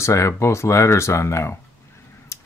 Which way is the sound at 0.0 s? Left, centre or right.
Left.